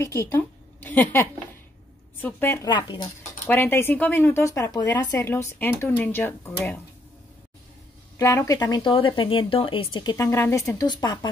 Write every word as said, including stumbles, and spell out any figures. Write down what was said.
Piquito. Súper rápido. cuarenta y cinco minutos para poder hacerlos en tu Ninja Grill. Claro que también todo dependiendo este, qué tan grandes estén tus papas.